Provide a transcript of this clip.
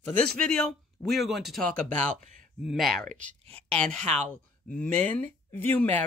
For this video, we are going to talk about marriage and how men view marriage.